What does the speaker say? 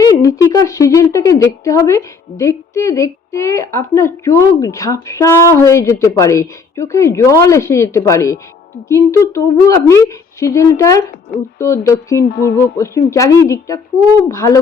নীতিকার সিজেলটাকে দেখতে হবে। দেখতে দেখতে আপনার চোখ ঝাপসা হয়ে যেতে পারে, চোখে জল এসে যেতে পারে, কিন্তু তবু আপনি সিজেলটার উত্তর, দক্ষিণ, পূর্ব, পশ্চিম চারিদিকটা খুব ভালো।